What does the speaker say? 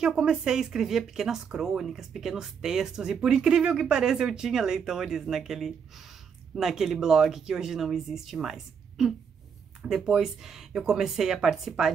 Que eu comecei a escrever pequenas crônicas, pequenos textos, e por incrível que pareça, eu tinha leitores naquele blog, que hoje não existe mais. Depois eu comecei a participar.